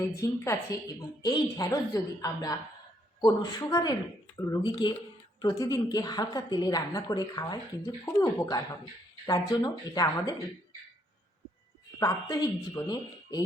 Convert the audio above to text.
Zinc আছে এবং এই ঢ্যাঁড়স যদি আমরা কোনো সুগারের রোগীকে প্রতিদিনকে হালকা তেলে রান্না করে খাওয়াই কিন্তু খুবই উপকার হবে। তার জন্য এটা আমাদের প্রাত্যহিক জীবনে এই।